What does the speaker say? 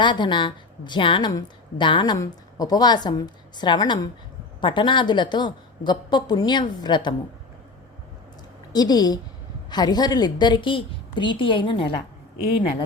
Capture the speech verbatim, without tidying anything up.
ఆరాధన, ధ్యానం, దానం, ఉపవాసం, శ్రవణం, పఠనాదులతో గొప్ప పుణ్యవ్రతము. ఇది హరిహరులిద్దరికీ ప్రీతి అయిన నెల. ఈ నెల.